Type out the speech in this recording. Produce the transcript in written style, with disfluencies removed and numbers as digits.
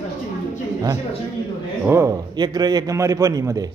हो, एक र एक मरे पनि मध्ये।